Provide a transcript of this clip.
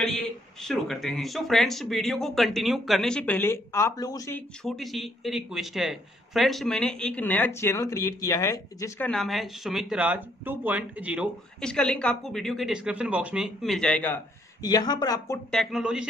चलिए शुरू करते हैं। So friends, video को कंटिन्यू करने से पहले आप लोगों से एक छोटी सी रिक्वेस्ट है। फ्रेंड्स, मैंने एक नया चैनल क्रिएट किया है जिसका नाम है सुमित राज 2.0। इसका लिंक आपको वीडियो के डिस्क्रिप्शन बॉक्स में मिल जाएगा। यहाँ पर आपको टेक्नोलॉजी से